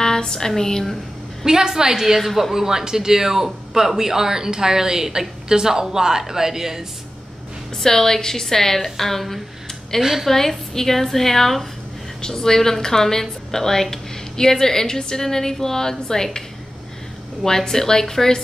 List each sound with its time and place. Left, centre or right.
0.0 s a sound: left
1.4 s a woman's voice: right
7.8 s a woman's voice: centre
17.5 s a woman's voice: centre